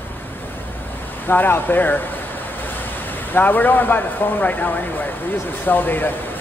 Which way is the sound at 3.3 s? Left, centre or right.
Left.